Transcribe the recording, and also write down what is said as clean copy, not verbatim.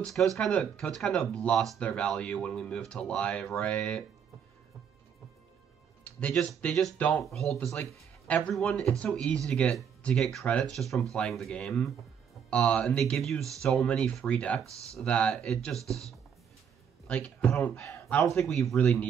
Codes kind of lost their value when we moved to live, right? They just don't hold this, like, everyone, it's so easy to get credits just from playing the game. And they give you so many free decks that it just, like, I don't think we really need.